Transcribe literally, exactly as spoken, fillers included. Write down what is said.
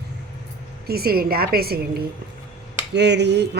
తీసేయండి, ఆపేసేయండి. ఏది?